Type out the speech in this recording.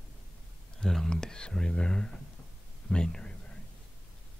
Along this river, main river.